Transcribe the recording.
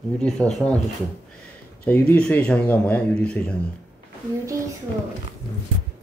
유리수와 순환소수. 자, 유리수의 정의가 뭐야? 유리수의 정의. 유리수.